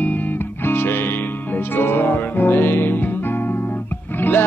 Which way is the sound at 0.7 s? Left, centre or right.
Left.